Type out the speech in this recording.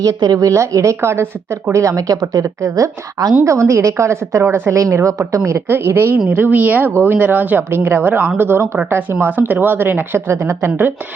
தெருவில் இடைக்காடு சித்தர்குடில் அமைக்கப்பட்டிருக்கிறது. அங்கே வந்து இடைக்காடு சித்தரோட சிலை நிறுவப்பட்டும் இருக்குது. இதை நிறுவிய கோவிந்தராஜ் அப்படிங்கிறவர் ஆண்டுதோறும் புரட்டாசி மாதம் திருவாதிரை நட்சத்திர தினத்தன்று